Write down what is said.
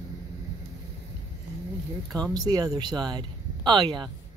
And here comes the other side. Oh yeah.